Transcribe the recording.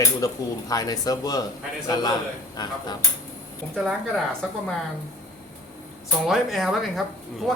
เป็นอุณหภูมิภายในเซิร์ฟเวอร์ ภายในเซิร์ฟเวอร์เลย อ่า ครับ ครับ ผมจะล้างกระดาษสักประมาณ 200 ml แล้วกันครับ เพราะว่า